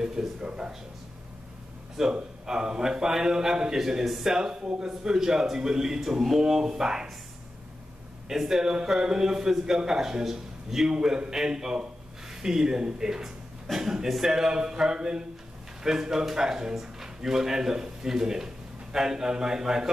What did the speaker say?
Physical passions. So, my final application is self-focused spirituality will lead to more vice. Instead of curbing your physical passions, you will end up feeding it. Instead of curbing physical passions, you will end up feeding it. And my